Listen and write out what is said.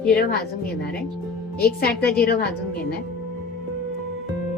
जिरं भाजून घेणार आहे. एक साईडचा जिरं भाजून घेणार.